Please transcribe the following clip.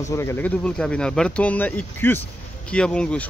So'raganlarga dubl kabina 1 tonna 200 Kia Bongo.